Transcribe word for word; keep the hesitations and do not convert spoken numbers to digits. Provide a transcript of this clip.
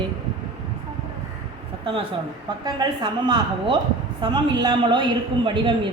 சத்தமாக சொல்லணும். பக்கங்கள் சமமாகவோ சமம் இல்லாமலோ இருக்கும் வடிவம் எது?